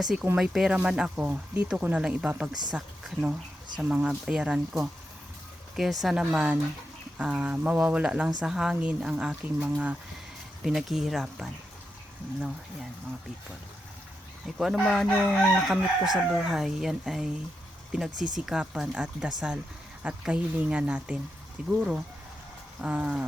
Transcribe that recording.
Kasi kung may pera man ako, dito ko na lang ibabagsak, no, sa mga bayaran ko. Kesa naman mawawala lang sa hangin ang aking mga pinaghihirapan. No, yan mga people. Eh, kung ano man yung nakamit ko sa buhay, yan ay pinagsisikapan at dasal at kahilingan natin. Siguro,